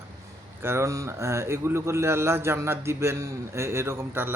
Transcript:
কারণ এগুলো করলে আল্লাহ জান্নাত দিবেন, এরকমটা আল্লাহ।